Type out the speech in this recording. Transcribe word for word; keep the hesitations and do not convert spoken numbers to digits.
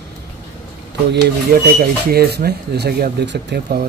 तो ये मीडियाटेक आई सी है इसमें, जैसा कि आप देख सकते हैं पावर।